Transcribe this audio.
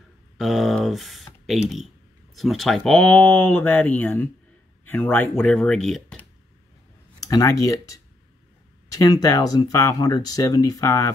of 80. So I'm going to type all of that in and write whatever I get. And I get 10,575.